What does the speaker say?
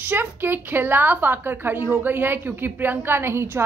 शिव के खिलाफ आकर खड़ी हो गई है, क्योंकि प्रियंका नहीं चाहती।